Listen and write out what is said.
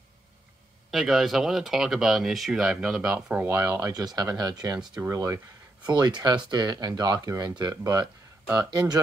Hey guys, I want to talk about an issue that I've known about for a while. I just haven't had a chance to really fully test it and document it. But in